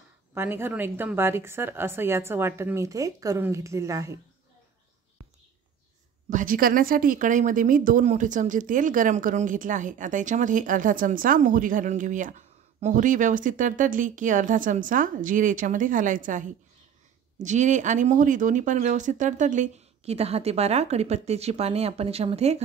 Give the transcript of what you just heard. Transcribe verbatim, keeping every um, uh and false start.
पाणी घालून एकदम बारीकसर असं याचं वाटण मी इथे करून घेतलेलं आहे. भाजी करण्यासाठी कढईमध्ये मी दोन मोठे चमचे तेल गरम करून घेतलं आहे. आता याच्यामध्ये अर्धा चमचा मोहरी घालून घेऊया. मोहरी व्यवस्थित तडतडली की अर्धा चमचा जिरे याच्यामध्ये घालायचा आहे. जिरे आणि मोहरी दोन्ही पण व्यवस्थित तडतडले की दहा ते बारा कढीपत्त्याची पाने आपण याच्यामध्ये.